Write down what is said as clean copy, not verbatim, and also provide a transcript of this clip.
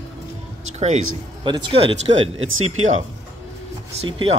It's crazy, but it's good. It's good. It's CPO. CPO.